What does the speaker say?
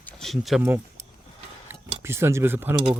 진짜 뭐 비싼 집에서 파는 거.